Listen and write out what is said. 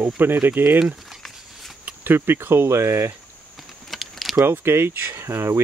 Open it again. Typical 12 gauge. We